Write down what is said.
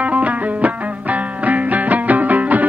(no speech)